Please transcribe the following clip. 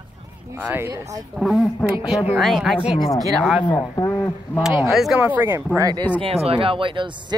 You should get iPhone. Please take cover. I can't just get an iPhone. I just got my freaking practice canceled. I gotta wait those 6.